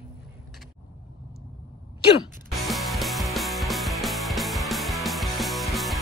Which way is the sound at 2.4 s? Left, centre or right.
Centre.